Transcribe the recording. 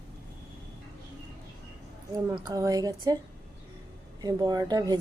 এবার মাখা হয়ে গেছে, এবার বড়াটা ভেজে।